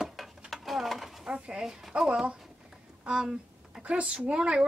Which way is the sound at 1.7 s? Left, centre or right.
Centre.